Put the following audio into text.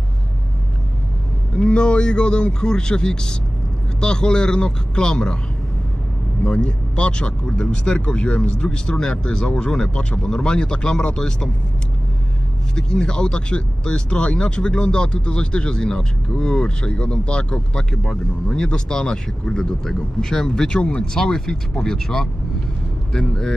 No i godōm, kurczę fix, ta cholernŏ klamra. No niy, patrza, kurde, lusterko wziōnłem z drugij strōny, jak to je założōne, patrza, bo normalnie ta klamra to je tam, w tych innych autach sie to je trocha inaczyj wyglōndŏ, a tu to zaś tyż je inaczyj. Kurczę, i godōm, takie bagno, no niy dostana sie, kurde, do tego. Musiałem wyciōngnōńć cały filtr powietrza, tyn